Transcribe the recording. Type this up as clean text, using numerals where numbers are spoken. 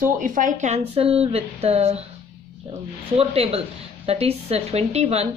So if I cancel with the 4 table, that is 21.